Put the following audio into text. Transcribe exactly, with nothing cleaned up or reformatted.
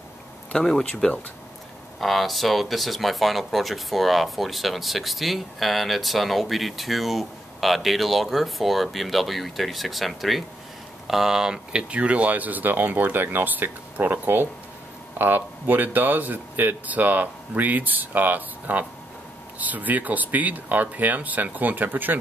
Tell me what you built. Uh, so this is my final project for uh, forty-seven sixty, and it's an O B D two uh, data logger for B M W E thirty-six M three. Um, it utilizes the onboard diagnostic protocol. Uh, what it does, it, it uh, reads uh, uh, vehicle speed, R P Ms, and coolant temperature.